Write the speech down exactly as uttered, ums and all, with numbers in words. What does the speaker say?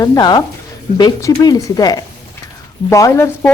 ಬೆಚ್ಚಿ ಬೀಳಿಸಿದೆ. ಬಾಯ್ಲರ್.